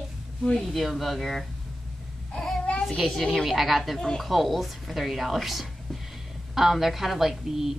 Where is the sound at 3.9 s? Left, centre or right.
Centre.